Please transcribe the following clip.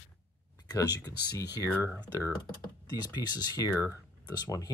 Because you can see here, there are these pieces here, this one